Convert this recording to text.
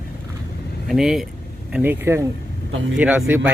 อันนี้เครื่อง ที่เราซื้อไป